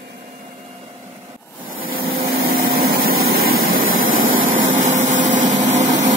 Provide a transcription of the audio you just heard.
(no speech)